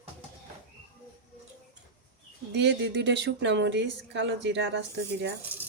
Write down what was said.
দিয়ে দিই দুইটা শুকনা মরিচ, কালো জিরা, আস্ত জিরা।